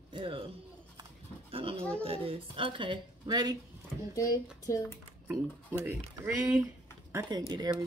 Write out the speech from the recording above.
Ew. I don't know what that is. Okay, ready? 3, 2. Wait, 3. I can't get every.